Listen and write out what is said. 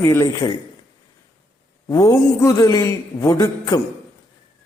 நிலைகள். ஓங்குதலில் ஒடுக்கம்.